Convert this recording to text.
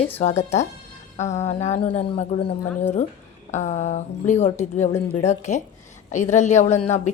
ಸ್ವಾಗತ. ನಾನು, ನನ್ನ ಮಗಳು, ನಮ್ಮ ಮನೆಯವರು ಹುಬ್ಳಿಗೆ ಹೊರಟಿದ್ವಿ ಅವಳನ್ನ ಬಿಡೋಕ್ಕೆ. ಇದರಲ್ಲಿ ಅವಳನ್ನು.